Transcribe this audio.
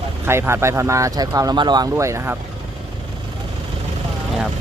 ใครผ่านไปผ่านมาใช้ความระมัดระวังด้วยนะครับ นี่ครับ